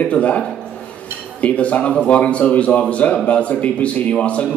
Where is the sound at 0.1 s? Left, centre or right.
Left.